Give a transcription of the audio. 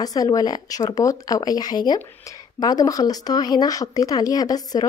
عسل ولا شربات أو اي حاجة. بعد ما خلصتها هنا حطيت عليها بس.